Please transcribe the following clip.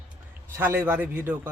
শালে বাড়ি ভিডিও।